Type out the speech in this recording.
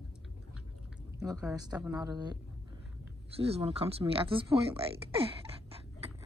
Look at her stepping out of it. She just want to come to me at this point, like.